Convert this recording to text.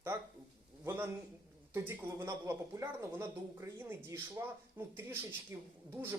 Так? Вона тоді, коли вона була популярна, вона до України дійшла, ну, трішечки дуже.